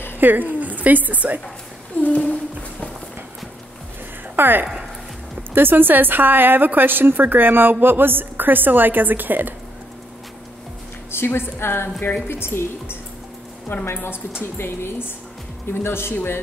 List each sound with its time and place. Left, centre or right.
0.2 s a woman's voice: right
2.0 s speech: left
4.4 s a woman's voice: right
11.1 s a woman's voice: left